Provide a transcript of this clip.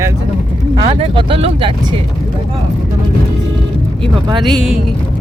হ্যাঁ দেখ কত লোক যাচ্ছে। ই বাবা রে।